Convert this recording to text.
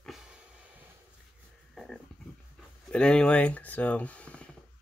But anyway, so.